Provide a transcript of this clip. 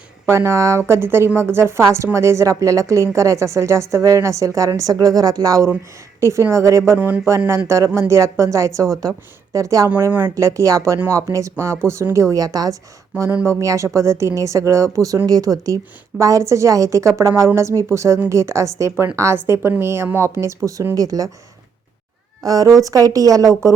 पण कधीतरी मग जर फास्टमध्ये जर आपल्याला क्लीन करायचं असेल, जास्त वेळ नसेल, कारण सगळं घरातलं आवरून टिफिन वगैरे बनवून पण नंतर मंदिरात पण जायचं होतं, तर त्यामुळे म्हटलं की आपण मॉपनेच पुसून घेऊयात आज. म्हणून मग मी अशा पद्धतीने सगळं पुसून घेत होती. बाहेरचं जे आहे ते कपडा मारूनच मी पुसून घेत असते, पण आज ते पण मी मॉपनेच पुसून घेतलं. रोज काही टिया लवकर.